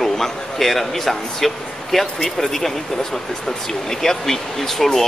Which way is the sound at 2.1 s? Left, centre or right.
Centre.